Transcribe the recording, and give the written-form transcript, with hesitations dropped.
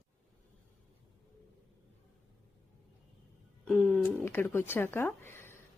ఇక్కడికి వచ్చాక.